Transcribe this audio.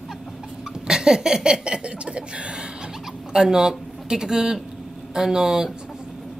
結局。